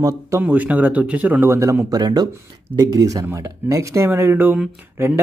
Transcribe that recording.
మొత్తం ఉష్ణోగ్రత వచ్చేసి 232 డిగ్రీస్ అనమాట. నెక్స్ట్ ఏమైనా రెండవ